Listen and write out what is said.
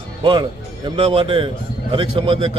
પણ એમના માટે હરેક સમાજને.